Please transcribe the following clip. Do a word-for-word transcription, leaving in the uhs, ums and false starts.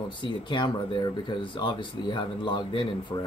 see the camera there because obviously you haven't logged in in forever.